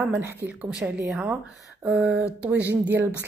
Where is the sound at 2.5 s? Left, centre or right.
Right.